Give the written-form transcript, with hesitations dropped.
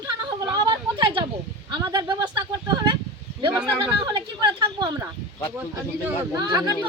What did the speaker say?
উঠানো হয়ে গেলো, আবার কোথায় যাব? আমাদের ব্যবস্থা করতে হবে। ব্যবস্থা না হলে কি করে থাকবো আমরা? থাকার তো।